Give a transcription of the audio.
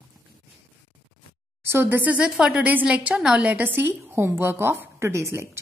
So this is it for today's lecture. Now let us see homework of today's lecture.